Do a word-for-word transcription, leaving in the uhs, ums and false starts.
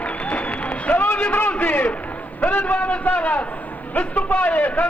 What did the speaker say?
Шановні друзі, перед вами зараз виступає.